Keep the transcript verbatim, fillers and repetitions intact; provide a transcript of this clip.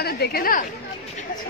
দেখে না।